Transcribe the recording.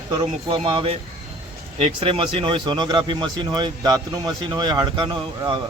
ડૉક્ટરો મૂકવામાં આવે, x ray machine હોય, સોનોગ્રાફી મશીન હોય, દાંતનું મશીન હોય, હાડકાનું.